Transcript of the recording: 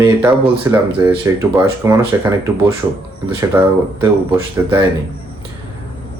এটাও বলছিলাম যে সে একটু বয়স্ক মানুষ, এখানে একটু বসুক, কিন্তু সেটাতেও বসতে দেয়নি।